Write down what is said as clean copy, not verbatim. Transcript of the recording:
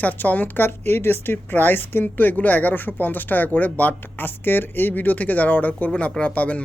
আর চমৎকার এই ড্রেসটির প্রাইস কিন্তু এগুলো 1150 টাকা করে, বাট আজকের এই ভিডিও থেকে যারা অর্ডার করবেন আপনারা পাবেন।